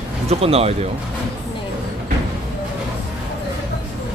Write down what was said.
무조건 나와야 돼요. 네.